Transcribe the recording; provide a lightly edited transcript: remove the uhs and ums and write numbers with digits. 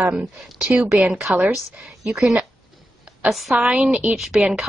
two band colors. You can assign each band